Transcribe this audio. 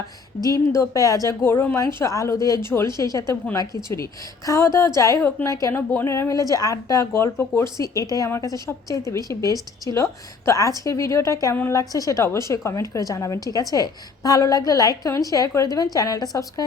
ডিম দো পেঁয়াজা, গরুর মাংস আলু দিয়ে ঝোল, সেই সাথে ভুনা খিচুড়ি। খাওয়া দাওয়া যাই হোক না কেন, বোনেরা মিলে যে আড্ডা গল্প করছি, এটাই আমার কাছে সবচেয়ে বেশি বেস্ট ছিল। তো আজকের ভিডিওটা কেমন লাগছে সেটা অবশ্যই কমেন্ট করে জানাবেন, ঠিক আছে? ভালো লাগলে like, comment, share করে দেবেন, চ্যানেলটা সাবস্ক্রাইব।